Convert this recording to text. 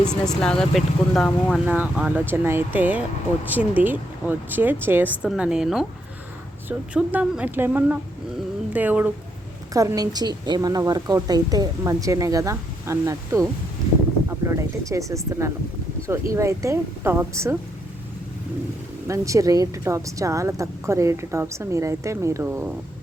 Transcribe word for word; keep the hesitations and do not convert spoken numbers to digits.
Business లాగా పెట్టుకుందాము అన్న ఆలోచన అయితే వచ్చింది, వచ్చే చేస్తున్నా నేను. సో చూద్దాం, ఎట్లా ఏమన్నా దేవుడు కరుణించి ఏమన్నా వర్కౌట్ అయితే మంచిగానే కదా అన్నట్టు అప్లోడ్ అయితే చేసేస్తున్నాను. సో ఇవైతే టాప్స్, మంచి రేట్ టాప్స్, చాలా తక్కువ రేటు టాప్స్. మీరైతే మీరు.